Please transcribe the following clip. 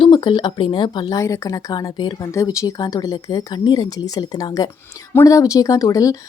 பொதுமக்கள் அப்படின்னு பல்லாயிரக்கணக்கான பேர் வந்து விஜயகாந்த் உடலுக்கு கண்ணீர் அஞ்சலி செலுத்தினாங்க. முன்னதாக விஜயகாந்த் உடல்